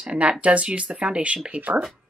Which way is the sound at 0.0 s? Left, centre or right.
Right.